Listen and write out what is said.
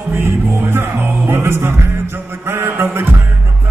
Well, it's the angelic man, really.